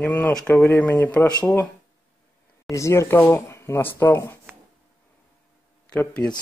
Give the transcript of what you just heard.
Немножко времени прошло, и зеркалу настал капец.